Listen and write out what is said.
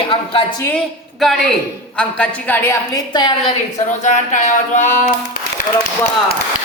अंकाची गाडी. अंकाची गाडी आपली तयार झाली. सर्वजण टाळ्या वाजवा. बरोबर.